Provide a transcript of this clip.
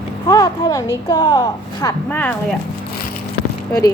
ถ้าทำแบบนี้ก็ขัดมากเลยอะ ดูดิ